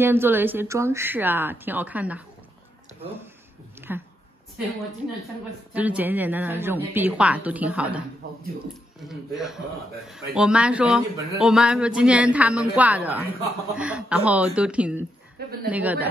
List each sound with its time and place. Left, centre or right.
0.0 s speech: centre
3.9 s speech: centre
5.7 s speech: centre
8.2 s speech: right
9.1 s speech: centre
15.4 s a sound: right
15.7 s speech: centre